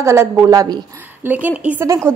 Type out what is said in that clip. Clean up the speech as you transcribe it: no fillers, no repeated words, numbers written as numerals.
गलत बोला भी, लेकिन इसने खुद।